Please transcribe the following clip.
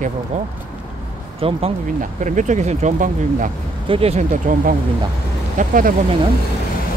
해보고 좋은 방법이 있나? 그럼 이쪽에서는 좋은 방법이 있나? 저쪽에서는 또 좋은 방법이 있나? 딱 받아 보면은.